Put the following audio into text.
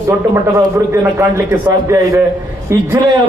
ದೊಡ್ಡ ಮಟ್ಟದ ಅಭಿವೃದ್ಧಿಯನ್ನು ಕಾಣಲಿಕ್ಕೆ ಸಾಧ್ಯ ಇದೆ. ಈ ಜಿಲ್ಲೆಯ.